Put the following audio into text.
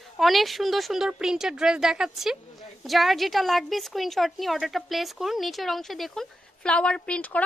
অনেক সুন্দর সুন্দর প্রিন্টেড ড্রেস দেখাচ্ছি, যার যেটা লাগবে স্ক্রিনশট নিয়ে অর্ডারটা প্লেস করুন। নিচের অংশে দেখুন ফ্লাওয়ার প্রিন্ট করা।